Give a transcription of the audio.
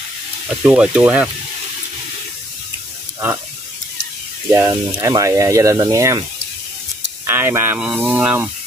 Chua là chua ha. Đó. Giờ hãy mời gia đình mình nghe em. Ai mà.